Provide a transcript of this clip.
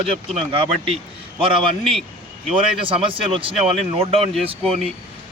చెప్తున్నాం. కాబట్టి వారు అవన్నీ ఎవరైతే సమస్యలు వచ్చినా వాళ్ళని నోట్ డౌన్ చేసుకొని.